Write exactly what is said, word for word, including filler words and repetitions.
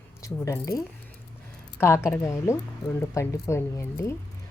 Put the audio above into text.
చూడండి, కాకరకాయలు రెండు పండిపోయినాయండి.